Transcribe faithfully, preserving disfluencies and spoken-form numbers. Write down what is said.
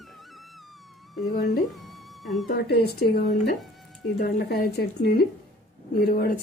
ఇదిగోండి, ఎంతో టేస్టీగా ఉండే ఈ దొండకాయ చట్నీని మీరు కూడా.